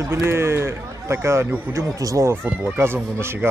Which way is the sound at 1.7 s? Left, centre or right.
Right.